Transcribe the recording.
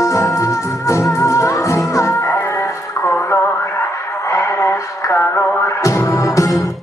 Eres color, eres calor.